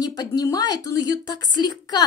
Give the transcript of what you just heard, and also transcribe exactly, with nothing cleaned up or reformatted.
Не поднимает, он ее так слегка.